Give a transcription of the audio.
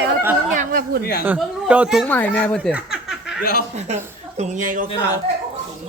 เอาถุงยางละพุ่น เจ้าถุงมาให้แม่เพิ่นเตะ เดี๋ยว ถุงใหญ่ก็เขา ถุง